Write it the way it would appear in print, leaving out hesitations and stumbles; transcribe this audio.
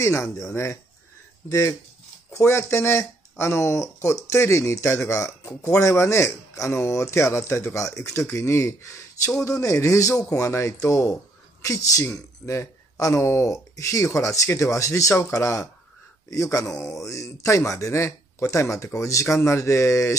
なんだよね。で、こうやってね、こうトイレに行ったりとか、ここら辺はね、手洗ったりとか行くときに、ちょうどね、冷蔵庫がないと、キッチンね、火ほらつけて忘れちゃうから、よくタイマーでね、こうタイマーってこう時間のあれで。